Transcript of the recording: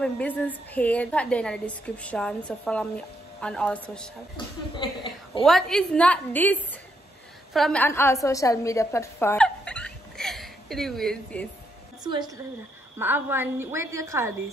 My business page that there in the description, so follow me on all social. What is not this? Follow me on all social media platforms. Anyways, yes. So I have one, what do you call this?